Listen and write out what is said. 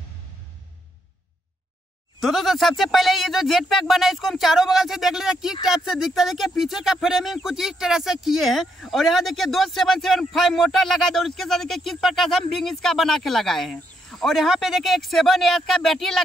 तो दोस्तों सबसे पहले ये जो जेट पैक बना है इसको हम चारों बगल से देख लीजिए किस टाइप से दिखता है। देखिए पीछे का फ्रेमिंग कुछ इस तरह से किए हैं और यहाँ देखिए दो 775 मोटर लगा दो और इसके साथ देखिए किस प्रकार से हम विंग इसका बना के लगाए हैं। और यहाँ पे देखिए एक 7 AS का बैटरी।